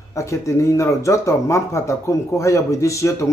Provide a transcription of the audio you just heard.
Akhe tini nrao joto mma-mpha takhu mkhu haya boidesi yo tongnai.